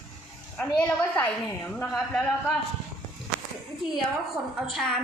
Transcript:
อันนี้เราก็ใส่แหนมนะครับ แล้วเราก็ วิธีเราก็คนเอาชาม